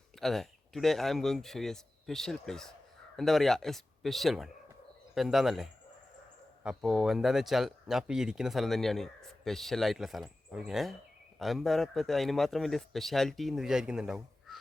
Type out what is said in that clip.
അതെ, today I am going to show a special place. എന്താ പറയുക, A special one. അപ്പോൾ എന്താണെന്നല്ലേ, അപ്പോൾ എന്താണെന്ന് വെച്ചാൽ ഞാൻ ഇപ്പോൾ ഈ ഇരിക്കുന്ന സ്ഥലം തന്നെയാണ് സ്പെഷ്യലായിട്ടുള്ള സ്ഥലം. അപ്പോൾ അതെന്താ പറയുക, അതിന് മാത്രം വലിയ സ്പെഷ്യാലിറ്റി എന്ന് വിചാരിക്കുന്നുണ്ടാവും.